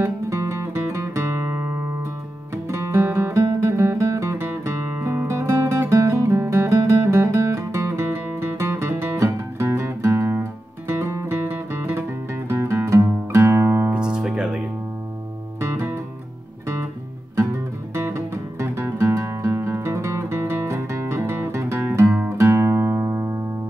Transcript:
I tt-ittfakka dagi.